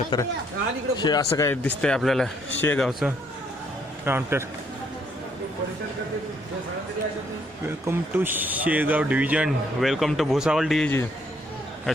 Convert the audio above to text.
तर हे असं काय दिसतंय आपल्याला शेगावचं counter. Welcome to Shegaon division, welcome to Bhusawal division.